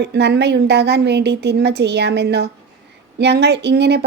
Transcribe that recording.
നന്മയുണ്ടാകാൻ വേണ്ടി തിന്മ ചെയ്യാമെന്നോ? ഞങ്ങൾ ഇങ്ങനെ.